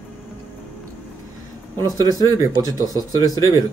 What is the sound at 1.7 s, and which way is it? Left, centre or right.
Speech, right.